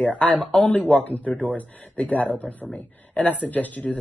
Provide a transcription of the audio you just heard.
I am only walking through doors that God opened for me. And I suggest you do the